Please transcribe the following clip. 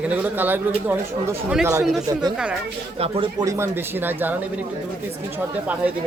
এখানে এগুলো কালারগুলো কিন্তু অনেক সুন্দর সুন্দর কালার অনেক সুন্দর সুন্দর কিন্তু দেখেন। কালার। কাপড়ের পরিমাণ বেশি নাই, যারা নেবেন একটু দ্রুত স্ক্রিনশট দিয়ে পাঠিয়ে দিবেন।